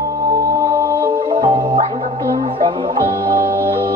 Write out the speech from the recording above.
Cuando pienso en ti.